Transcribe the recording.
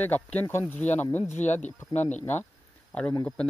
Gapgenkon jria, namen jria, de·pikna neng·a. Aro minggipin.